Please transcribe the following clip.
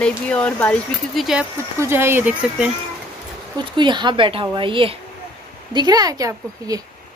भी और बारिश भी, क्योंकि जो है पुचकू जो है ये देख सकते हैं, पुचकू यहाँ बैठा हुआ है, ये दिख रहा है क्या आपको? ये।